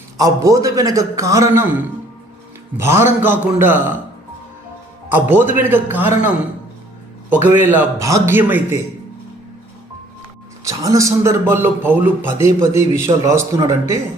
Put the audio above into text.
ఆ బోధ వెనక కారణం భారం కాకుండా, ఆ బోధ వెనుక కారణం ఒకవేళ భాగ్యమైతే, చాలా సందర్భాల్లో పౌలు పదే పదే విషయాలు రాస్తున్నాడంటే.